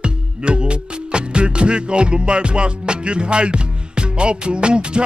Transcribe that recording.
Nigga. Big Pick on the mic, watch me get hype. Off the rooftop.